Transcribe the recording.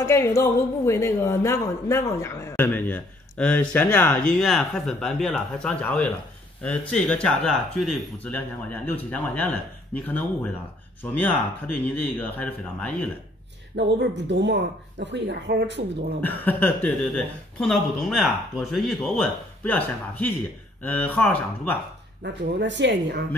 感觉到我不会那个南方家了。对，美女，现在啊，银元还分班别了，还涨价位了。这个价值啊，绝对不止2000块钱，六七千块钱了，你可能误会他了，说明啊，他对你这个还是非常满意的。那我不是不懂吗？那回家好好处不多了吗？对对对，碰到不懂的呀，多学习多问，不要先发脾气，好好相处吧。那中，那谢谢你啊。